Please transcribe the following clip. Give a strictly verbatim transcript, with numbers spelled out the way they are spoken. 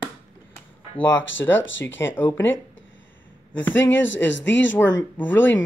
Locks it up so you can't open it. The thing is, is these were really